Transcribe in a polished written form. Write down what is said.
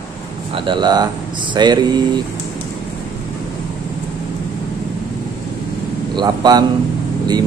Adalah seri 8.